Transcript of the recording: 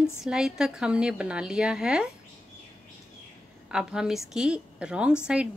सिलाई तक हमने बना लिया है। अब हम इसकी रॉन्ग साइड।